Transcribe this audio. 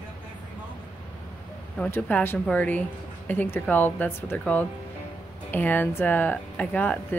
I went to a passion party. I think they're called, that's what they're called. And I got